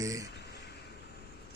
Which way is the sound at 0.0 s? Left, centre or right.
Centre.